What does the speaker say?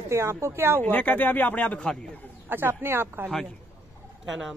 आपको क्या हुआ? ये कहते हैं अभी अपने आप खा लिया। अच्छा, अपने आप खा लिया। हाँ जी। क्या नाम?